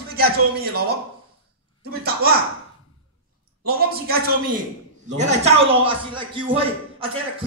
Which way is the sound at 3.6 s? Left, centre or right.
Right.